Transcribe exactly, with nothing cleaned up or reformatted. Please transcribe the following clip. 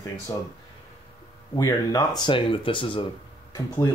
So we are not saying that this is a completely